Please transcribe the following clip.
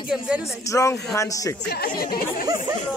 Strong handshake.